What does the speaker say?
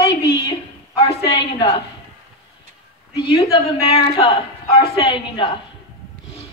Are saying enough. The youth of America are saying enough.